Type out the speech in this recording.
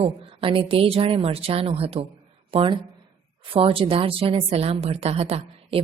અને તે જાણે મરચાંનો હતો, પણ ફોજદાર જેને સલામ ભરતા હતા એ.